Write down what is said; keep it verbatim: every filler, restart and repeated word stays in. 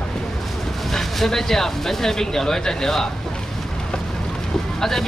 这欲食毋免退冰，掠落去煎著啊。啊，这。